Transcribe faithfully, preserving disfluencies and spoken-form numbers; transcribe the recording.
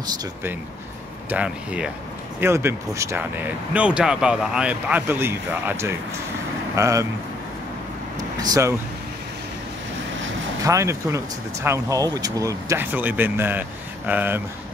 Must have been down here. He'll have been pushed down here. No doubt about that. I, I believe that, I do. Um, so, kind of coming up to the town hall, which will have definitely been there um,